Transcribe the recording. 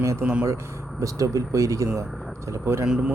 സമയത്ത് നമ്മൾ ബസ് സ്റ്റോപ്പിൽ പോയിരിക്കുന്നതാണ്. ചിലപ്പോൾ 2-3.